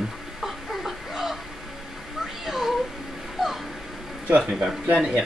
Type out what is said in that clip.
Trust me, there are plenty of